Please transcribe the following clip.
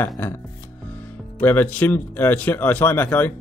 We have a Chimecho.